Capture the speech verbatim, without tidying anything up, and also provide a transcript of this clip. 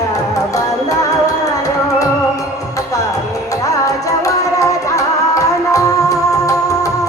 ಬಂದವರು ಕಾಳಿರಾಜ ವರದಾನ.